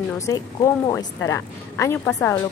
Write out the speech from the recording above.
No sé cómo estará. Año pasado lo